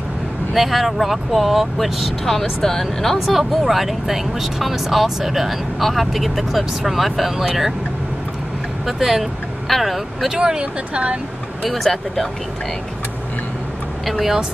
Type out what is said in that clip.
They had a rock wall, which Thomas done, and also a bull riding thing, which Thomas also done. I'll have to get the clips from my phone later. But then, I don't know, majority of the time, we was at the dunking tank. And we also